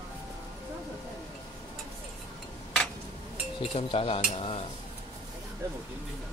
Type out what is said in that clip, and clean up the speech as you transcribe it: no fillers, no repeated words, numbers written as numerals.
小心打爛嚇。